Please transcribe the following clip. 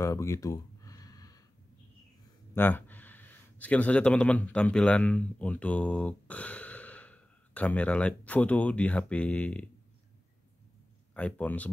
Begitu. Nah, sekian saja teman-teman tampilan untuk kamera live foto di HP iPhone.